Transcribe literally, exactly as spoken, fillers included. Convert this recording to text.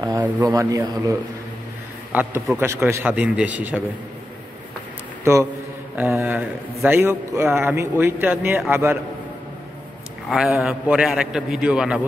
আর Romania হলো আত্মপ্রকাশ করে স্বাধীন দেশ হিসাবে। তো যাই হোক, আমি ওইটা নিয়ে আবার পরে আর একটা ভিডিও বানাবো।